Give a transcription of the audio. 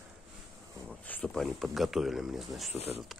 Вот, чтобы они подготовили мне, значит, вот этот.